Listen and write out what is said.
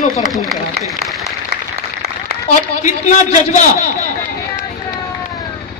पर फूल चढ़ाते हैं। और इतना जज्बा।